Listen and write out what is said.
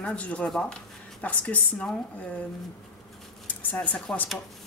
Du rebord, parce que sinon, ça ne croise pas.